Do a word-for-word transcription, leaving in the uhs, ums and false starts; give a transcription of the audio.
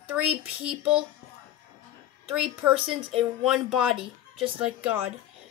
Three people, three persons in one body, just like God.